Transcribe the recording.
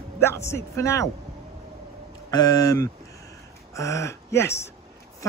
That's it for now. Yes.